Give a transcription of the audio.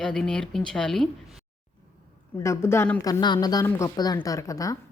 అది నేర్పించాలి. డబ్బు దానం కన్నా అన్నదానం గొప్పదంటారు కదా.